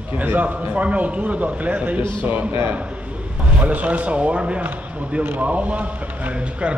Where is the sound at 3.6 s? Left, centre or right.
Right.